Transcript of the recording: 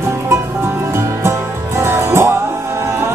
Why?